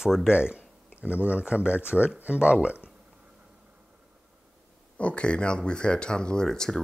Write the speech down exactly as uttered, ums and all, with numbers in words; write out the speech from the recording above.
for a day. And then we're gonna come back to it and bottle it. Okay, now that we've had time to let it sit